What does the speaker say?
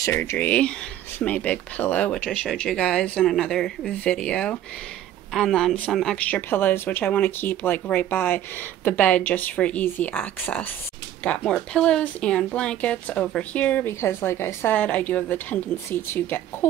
Surgery. This is my big pillow, which I showed you guys in another video. And then some extra pillows, which I want to keep like right by the bed just for easy access. Got more pillows and blankets over here because, like I said, I do have the tendency to get cold.